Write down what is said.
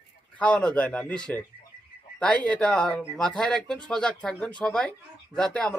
খাওয়ানো যায় না, নিষেধ। তাই এটা মাথায় রাখবেন, সজাগ থাকবেন সবাই, যাতে আমরা।